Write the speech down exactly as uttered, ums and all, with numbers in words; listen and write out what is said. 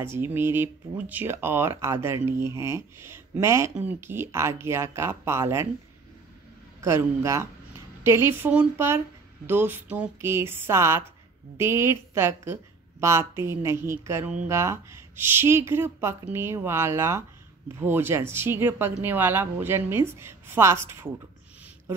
जी मेरे पूज्य और आदरणीय हैं, मैं उनकी आज्ञा का पालन करूँगा। टेलीफोन पर दोस्तों के साथ देर तक बातें नहीं करूँगा। शीघ्र पकने वाला भोजन, शीघ्र पकने वाला भोजन means fast food.